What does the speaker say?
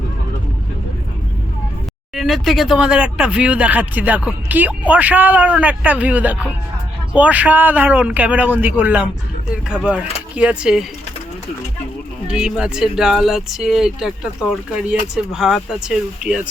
ট্রেনের থেকে তোমাদের একটা ভিউ দেখাচ্ছি, দেখো কি অসাধারণ একটা ভিউ, দেখো অসাধারণ, ক্যামেরাবন্দি করলাম। এর খাবার কি আছে? ডিম আছে, ডাল আছে, এটা একটা তরকারি আছে, ভাত আছে, রুটি আছে।